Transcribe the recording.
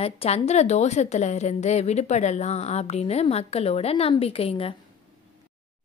சந்திர தோஷத்துல இருந்து விடுபடலாம் அப்படின்னு மக்களோட நம்பிக்கைங்க.